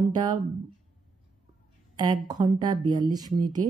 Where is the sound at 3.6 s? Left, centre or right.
Right.